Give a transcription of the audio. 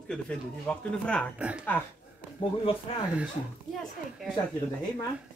Kunnen vinden die wat kunnen vragen. Ah, mogen we u wat vragen misschien? Jazeker. U staat hier in de HEMA.